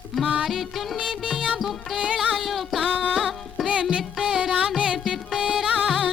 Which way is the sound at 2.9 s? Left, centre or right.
Right.